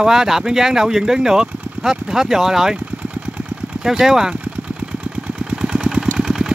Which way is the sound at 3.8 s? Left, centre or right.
Centre.